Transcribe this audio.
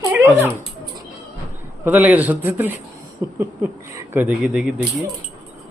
কোথায় লেগেছে? সত্যি সত্যি? কই দেখি দেখি দেখি।